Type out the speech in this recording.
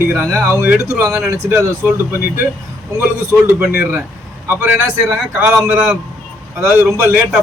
அவங்க எடுத்துருவாங்கன்னு நினச்சிட்டு அதை சோல்டு பண்ணிவிட்டு உங்களுக்கு சோல்டு பண்ணிடுறேன். அப்புறம் என்ன செய்கிறாங்க, காலாம்பரம் அதாவது ரொம்ப லேட்டாக.